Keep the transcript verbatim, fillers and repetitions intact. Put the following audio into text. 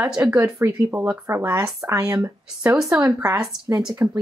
Such a good Free People look for less. I am so, so impressed. Then to complete